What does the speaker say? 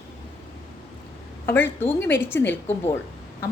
അവൾ തൂങ്ങി മരിച്ചു നിൽക്കുമ്പോൾ.